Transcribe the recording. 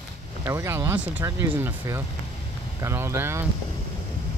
Yeah, we got lots of turkeys in the field. Got all down.